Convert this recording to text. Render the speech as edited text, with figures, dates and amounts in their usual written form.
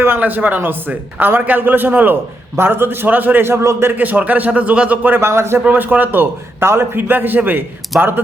বাংলাদেশে পাঠানো হচ্ছে। আমার ক্যালকুলেশন হলো, ভারত যদি সরাসরি এসব লোকদেরকে সরকারের সাথে যোগাযোগ করে বাংলাদেশে প্রবেশ করাতো, তাহলে ফিডব্যাক হিসেবে ভারতের